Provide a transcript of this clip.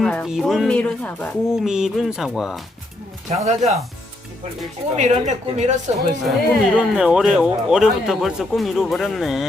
이룬 꿈 이룬 사과. 꿈 이룬 사과. 장 사장 꿈 이뤘네, 꿈 이뤘어 벌써. 꿈 이뤘네. 올해부터 벌써 꿈 이루어버렸네.